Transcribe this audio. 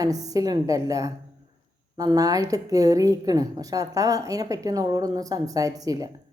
മനസ്സിലുണ്ടല്ലോ, നന്നായിട്ട് കയറിയിരിക്കണ്. പക്ഷെ ഭർത്താവ് അതിനെപ്പറ്റിയൊന്നും അവളോടൊന്നും സംസാരിച്ചില്ല.